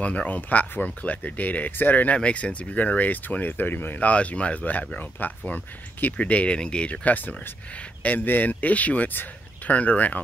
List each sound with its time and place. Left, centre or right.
0.0 s speech: left
2.1 s speech: centre
4.1 s speech: left